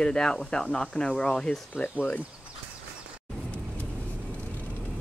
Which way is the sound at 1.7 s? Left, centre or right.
Left.